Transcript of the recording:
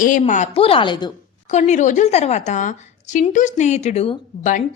ఏ మార్పు రాలేదు. కొన్ని రోజుల తర్వాత చింటూ స్నేహితుడు.